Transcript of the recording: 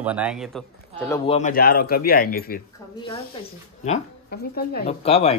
बनाएंगे तो। चलो बुआ, मैं जा रहा हूँ, कभी आएंगे फिर? कभी आए कैसे? हाँ? कभी कभी आए। तो कब आएंगे?